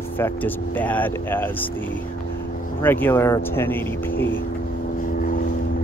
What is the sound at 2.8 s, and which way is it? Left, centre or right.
Speech, centre.